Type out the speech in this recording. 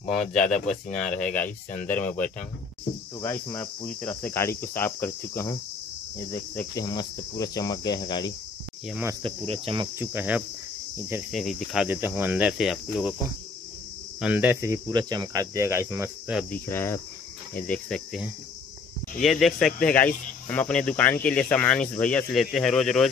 बहुत ज़्यादा पसीना आ रहा है गाइस, अंदर में बैठा हूँ। तो गाइस मैं पूरी तरह से गाड़ी को साफ़ कर चुका हूँ। ये देख सकते हैं मस्त पूरा चमक गया है गाड़ी, ये मस्त पूरा चमक चुका है। अब इधर से भी दिखा देता हूँ अंदर से आप लोगों को, अंदर से भी पूरा चमका दिया गाइस, मस्त अब दिख रहा है। ये देख सकते हैं, ये देख सकते हैं गाइस, हम अपने दुकान के लिए सामान इस भैया से लेते हैं रोज़ रोज़।